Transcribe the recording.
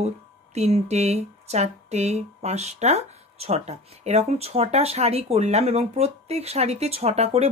3টে, 4টে, 5টা, 6টা, এরকম 6টা সারি করলাম এবং প্রত্যেক সারিতে 6টা করে।